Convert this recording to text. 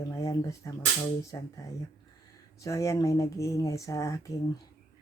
Ayan, basta mapawisan tayo. So ayan, may nag-iingay sa aking.